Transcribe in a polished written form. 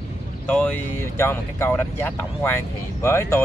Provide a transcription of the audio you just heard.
Tôi cho một cái câu đánh giá tổng quan thì với tôi.